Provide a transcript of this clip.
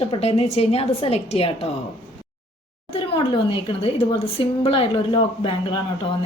ഇഷ്ടപ്പെട്ടതെന്ന് വെച്ച് കഴിഞ്ഞാൽ അത് സെലക്ട് ചെയ്യാം കേട്ടോ. അടുത്തൊരു മോഡൽ വന്നേക്കുന്നത് ഇതുപോലത്തെ സിമ്പിൾ ആയിട്ടുള്ള ഒരു ലോക്ക് ബാങ്കിളാണ് കേട്ടോ.